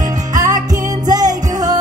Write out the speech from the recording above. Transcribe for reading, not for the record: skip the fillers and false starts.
I can take a